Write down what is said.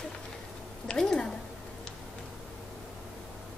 Давай не надо.